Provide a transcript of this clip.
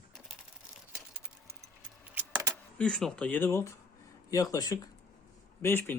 3.7 volt, yaklaşık 5000.